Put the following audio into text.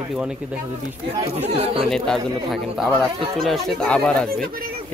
অনেকে দেখা যায় 20 পিস 25 পিস করে নেয়, তার জন্য থাকেন। তো আবার আজকে চলে আসছে, তো আবার আসবে।